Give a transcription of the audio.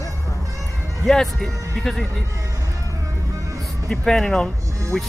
Yes, because it's depending on which